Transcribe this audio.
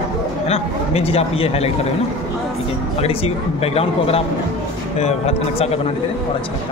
है ना। मेन चीज़ आप ये हाईलाइट कर रहे हो ना, ठीक है। अगर इसी बैकग्राउंड को अगर आप भारत का नक्शा अगर बना देते और अच्छा लगता।